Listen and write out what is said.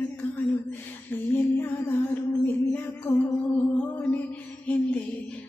നീയല്ലാതാരുമില്ല Koné എന്റെ.